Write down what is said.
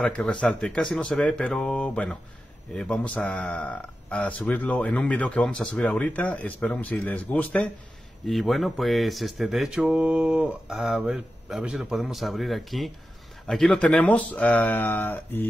Para que resalte. Casi no se ve, pero bueno, vamos a subirlo en un video que vamos a subir ahorita. Esperemos si les guste. Y bueno, pues de hecho, a ver si lo podemos abrir aquí. Aquí lo tenemos, y